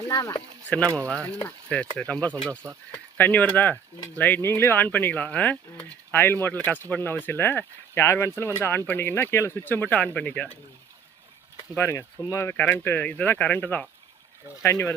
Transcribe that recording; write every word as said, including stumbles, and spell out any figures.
சின்னம்மாவா? சரி சரி, ரொம்ப சந்தோஷம். தண்ணி வருதா? லைட் நீங்களே ஆன் பண்ணிக்கலாம். ஆ, ஆயில் மோட்டரில் கஷ்டப்படணும்னு அவசியம் இல்லை. யார் வேணாலும் வந்து ஆன் பண்ணிக்கிங்கன்னா கீழே சுவிட்சை மட்டும் ஆன் பண்ணிக்க. பாருங்கள், சும்மா கரண்ட்டு, இதுதான் கரண்ட்டு தான். தண்ணி வருது.